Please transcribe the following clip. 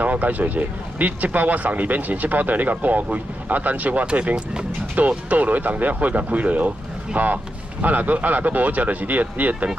我解说者，你这包我送你免钱，这包等你共挂开，啊，等小可退冰倒落去当时火共开落哦，吼，啊若阁无好食，就是你的肠。